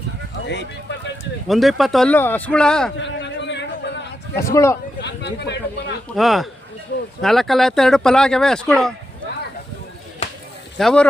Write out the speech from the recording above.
1.20. ಅಲ್ಲೂ ಹಸುಗಳ ಹಸುಗಳು. ಹಾಂ, ನಾಲ್ಕಲ್ಲ ಆಯ್ತು, ಎರಡು ಫಲ ಆಗ್ಯಾವೆ ಹಸುಗಳು. ಯಾವೂರು?